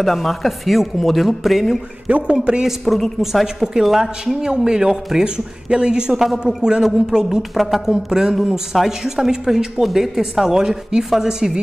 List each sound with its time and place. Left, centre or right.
0.0 s speech: centre
2.0 s speech: right
2.8 s a woman's voice: centre